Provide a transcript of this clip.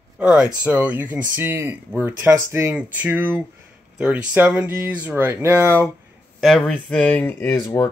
All right, so you can see we're testing two 3070s right now. Everything is working.